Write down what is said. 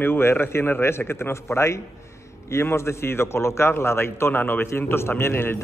R100 RS que tenemos por ahí y hemos decidido colocar la Daytona 900 también en el